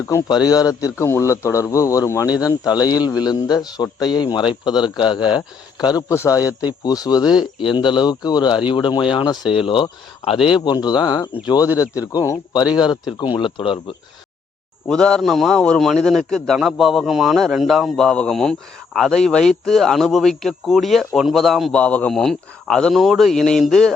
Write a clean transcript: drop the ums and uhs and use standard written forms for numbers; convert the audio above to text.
பரிகாரத்திற்கும் உள்ள தொடர்பு, ஒரு மனிதன் தலையில் விழுந்த சொட்டையை மறைப்பதற்காக கருப்பு சாயத்தை பூசுவது எந்த அளவுக்கு ஒரு அறிவுடைமையான செயலோ, அதே போன்றுதான் ஜோதிடத்திற்கும் பரிகாரத்திற்கும் உள்ள தொடர்பு. உதாரணமாக ஒரு மனிதனுக்கு தனபாவகமான ரெண்டாம் பாவகமும் அதை வைத்து அனுபவிக்கக்கூடிய ஒன்பதாம் பாவகமும் அதனோடு இணைந்து